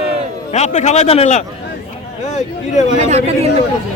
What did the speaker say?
হ্যাঁ, আপনি খাবাই দেন এলা।